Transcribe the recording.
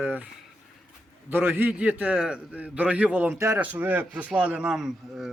Дорогі діти, дорогі волонтери, що ви прислали нам.